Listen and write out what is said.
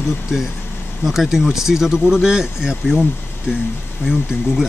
戻って、まあ、回転が落ち着いたところでやっぱ4.5ぐらい。